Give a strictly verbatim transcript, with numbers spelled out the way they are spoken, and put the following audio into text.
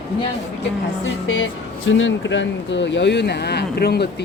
그냥 이렇게 봤을 때 주는 그런 그 여유나 그런 것도.